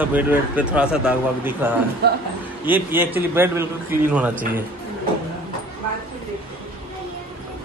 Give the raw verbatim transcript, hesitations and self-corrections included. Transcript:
Bed वेड पे थोड़ा सा दाग वाग दिख रहा है। ये ये एक्चुअली बेड बिल्कुल क्लीन होना चाहिए।